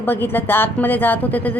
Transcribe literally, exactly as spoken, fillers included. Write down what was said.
बघितलं तर आतमध्ये जात होते तर.